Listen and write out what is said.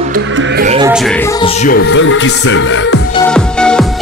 DJ Giovan Quissana.